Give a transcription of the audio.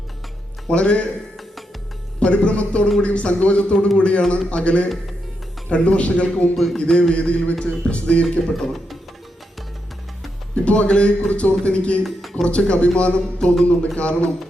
വളരെ പരിഭ്രമത്തോടു കൂടിയും സങ്കോചത്തോടു കൂടിയാണ് അകലെ 2 വർഷങ്ങൾക്ക് മുമ്പ് ഇതേ വേദിയിൽ വെച്ച് പ്രസിദ്ധീകരിക്കപ്പെട്ടത്. ഇപ്പോൾ അകലെയെക്കുറിച്ച് ഓർത്ത് എനിക്ക് കുറച്ചൊക്കെ അഭിമാനം തോന്നുന്നുണ്ട്. കാരണം